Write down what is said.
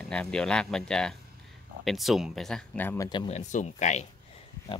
นะครับเดี๋ยวรากมันจะ เป็นสุ่มไปซะนะครับมันจะเหมือนสุ่มไก่ นะ